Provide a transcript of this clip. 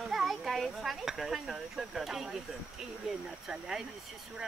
და აი გაეცანით თქვენ გაეცანით და გადმოგცემთ. კი, გენაცვალე, აი რისი.